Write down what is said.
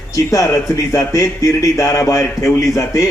चिता रचली जाते, तिरडी दाराबाहेर ठेवली जाते.